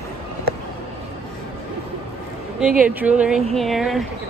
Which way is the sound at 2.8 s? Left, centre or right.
Centre.